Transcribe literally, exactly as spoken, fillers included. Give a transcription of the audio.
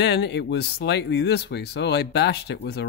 Then it was slightly this way, so I bashed it with a